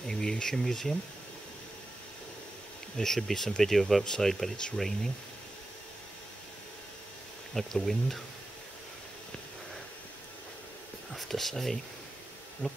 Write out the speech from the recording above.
Aviation Museum. There should be some video of outside, but it's raining. Like the wind. I have to say, look.